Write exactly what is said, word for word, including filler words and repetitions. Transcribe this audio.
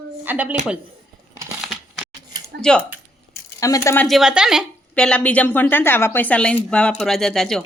આ ડબલી ખોલ. જો, અમે તમારા જેવા હતા ને પેલા, બીજા ભણતા ને તો આવા પૈસા લઈને ભાવા પરવા જતા. જો.